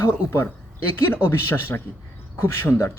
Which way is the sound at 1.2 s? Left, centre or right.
Left.